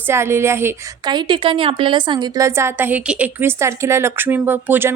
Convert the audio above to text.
आलेली आहे. काही ठिकाणी आपल्याला सांगितलं जात आहे की 21 तारखेला लक्ष्मी पूजन.